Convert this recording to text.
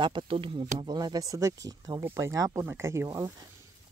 Dá pra todo mundo. Nós vamos levar essa daqui. Então, eu vou apanhar, pôr na carriola.